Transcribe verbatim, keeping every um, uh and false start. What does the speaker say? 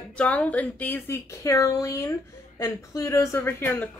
Donald and Daisy caroling, and Pluto's over here in the